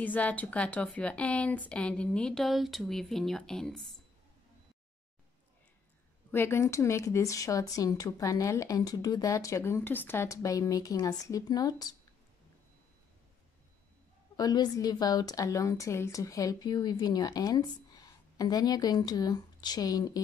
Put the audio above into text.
Scissor to cut off your ends and needle to weave in your ends. We're going to make these shorts into panel, and to do that you're going to start by making a slip knot. Always leave out a long tail to help you weave in your ends, and then you're going to chain.